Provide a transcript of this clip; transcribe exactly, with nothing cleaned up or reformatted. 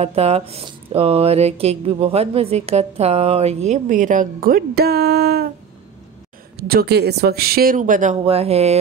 था और केक भी बहुत मज़े का था। और ये मेरा गुड्डा जो कि इस वक्त शेरू बना हुआ है।